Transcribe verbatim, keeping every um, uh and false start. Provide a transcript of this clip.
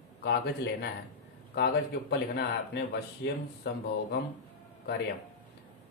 कागज़ लेना है, कागज़ के ऊपर लिखना है आपने वश्यम संभोगम कर्यम।